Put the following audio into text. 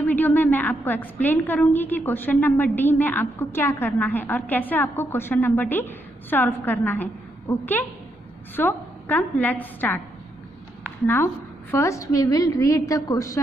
Video में मैं आपको एक्सप्लेन करूंगी कि question number D में आपको क्या करना है और कैसे आपको question number D solve करना है। Okay, so come let's start. Now first we will read the question.